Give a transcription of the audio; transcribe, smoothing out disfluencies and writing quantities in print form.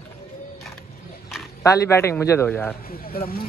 पहली बैटिंग मुझे दो यार।